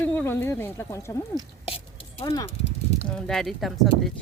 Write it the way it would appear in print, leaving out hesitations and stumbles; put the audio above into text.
కూడా ఉంది కదా ఇంట్లో కొంచెము. అవునా? Daddy Thums Up తెచ్చి.